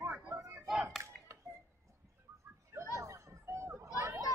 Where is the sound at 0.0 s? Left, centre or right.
Right.